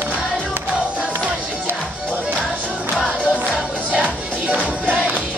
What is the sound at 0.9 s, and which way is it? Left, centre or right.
Music, centre.